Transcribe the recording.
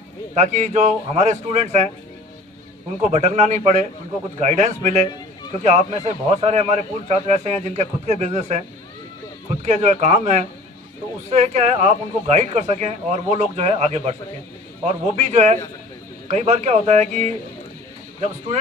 ताकि जो हमारे स्टूडेंट्स हैं उनको भटकना नहीं पड़े, उनको कुछ गाइडेंस मिले, क्योंकि आप में से बहुत सारे हमारे पूर्व छात्र ऐसे हैं जिनके खुद के बिजनेस हैं, खुद के जो है काम हैं, तो उससे क्या है आप उनको गाइड कर सकें और वो लोग जो है आगे बढ़ सकें। और वो भी जो है कई बार क्या होता है कि जब स्टूडेंट।